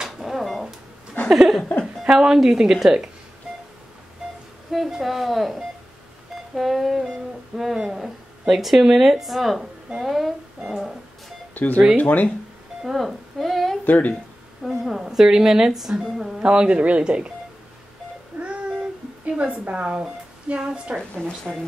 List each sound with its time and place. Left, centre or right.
0.0 s a sound: centre
2.0 s a woman's voice: centre
4.6 s a sound: centre
5.0 s speech: centre
6.5 s music: centre
7.5 s a woman's voice: centre
11.5 s speech: left
12.9 s a sound: centre
13.8 s speech: left
14.6 s a woman's voice: centre
16.3 s speech: right
18.4 s child singing: right
19.7 s speech: right